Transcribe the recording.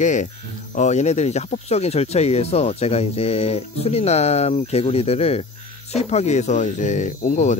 얘네들 이제 합법적인 절차에 의해서 제가 이제 수리남 개구리들을 수입하기 위해서 이제 온 거거든요.